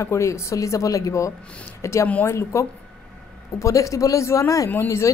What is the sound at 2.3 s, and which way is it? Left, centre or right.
Speech, left.